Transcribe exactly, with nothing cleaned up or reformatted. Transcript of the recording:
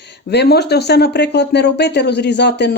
Ви можете все, наприклад, не робити, розрізати.